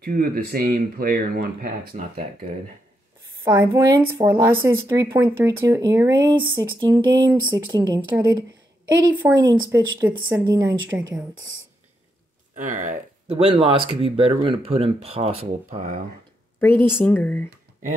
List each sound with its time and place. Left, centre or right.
0.0 s speech: right
3.4 s speech: centre
12.5 s speech: right
16.5 s speech: centre